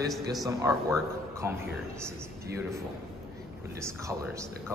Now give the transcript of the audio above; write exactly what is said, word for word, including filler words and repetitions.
Get some artwork, come here. This is beautiful with these colors. The